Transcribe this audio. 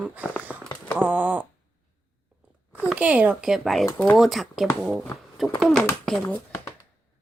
크게 이렇게 말고 작게 뭐 조금만 이렇게 뭐.